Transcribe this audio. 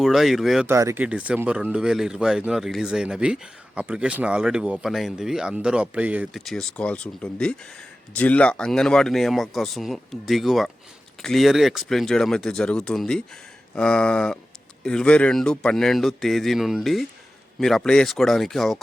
కూడా 20వ తారీఖు December 2025న release అయినవి. Application already open అయింది. అందరూ అప్లై అయితే చేసుకోవాల్సి ఉంటుంది. జిల్లా అంగన్వాడీ నియామకం కోసం దిగువ క్లియర్గా ఎక్స్ప్లెయిన్ చేయడం అయితే జరుగుతుంది. 22/12 తేదీ నుండి మీరు అప్లై చేసుకోవడానికి.